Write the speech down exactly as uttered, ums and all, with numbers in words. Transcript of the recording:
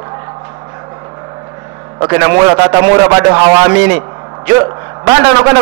Okay, na Mura Tata Mura bado hawaamini. Jo, Banda anakwenda.